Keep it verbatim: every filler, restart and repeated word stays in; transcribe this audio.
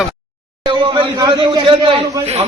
એવું અમે લીધું નથી, એવું છે જ નહીં.